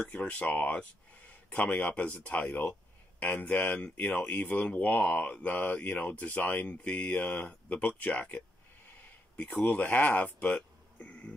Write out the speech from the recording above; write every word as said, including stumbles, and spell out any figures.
Circular saws coming up as a title, and then, you know, Evelyn Waugh, uh, you know, designed the uh, the book jacket. Be cool to have, but.